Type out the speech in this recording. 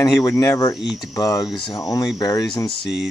And he would never eat bugs, only berries and seeds.